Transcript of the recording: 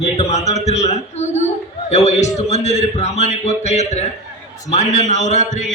ಇಟ್ಟು ಮಾತಾಡ್ತಿರಲ್ಲ. ಹೌದು. ಯವ್ವ, ಇಷ್ಟು ಮಂದಿ ಇದ್ರಿ, ಪ್ರಾಮಾಣಿಕವಾಗಿ ಕೈ ಹತ್ರ. ಮೊನ್ನೆ ನವರಾತ್ರಿಗೆ.